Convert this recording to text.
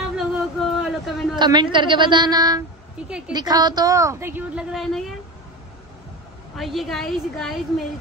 आप लोगों को कमेंट करके बताना, ठीक है? दिखाओ तो। कितना क्यूट लग रहा है ना ये। और ये गाइस मेरी।